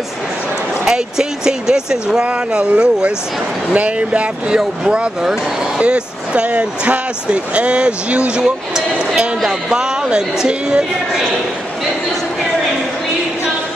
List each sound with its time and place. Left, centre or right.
0.8 s speech: centre
2.2 s speech: right